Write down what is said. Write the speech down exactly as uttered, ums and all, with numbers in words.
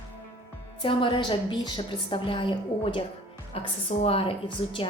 Ця мережа більше представляє одяг, аксесуари і взуття.